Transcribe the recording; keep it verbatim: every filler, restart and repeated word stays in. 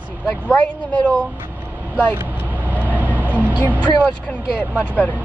Like right in the middle, like you pretty much couldn't get much better.